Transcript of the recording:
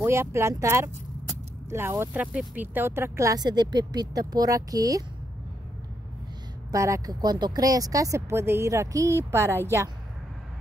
Voy a plantar la otra pepita, otra clase de pepita por aquí, para que cuando crezca se puede ir aquí para allá.